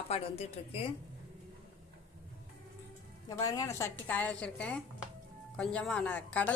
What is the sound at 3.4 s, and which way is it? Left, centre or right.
A woman's voice, centre.